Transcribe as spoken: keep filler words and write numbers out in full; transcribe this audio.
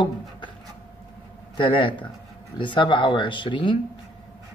Log تلاتة لسبعة وعشرين.